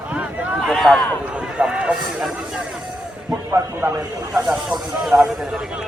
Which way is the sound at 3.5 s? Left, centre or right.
Right.